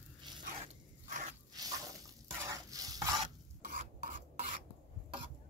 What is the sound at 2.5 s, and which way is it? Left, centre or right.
Rub, centre.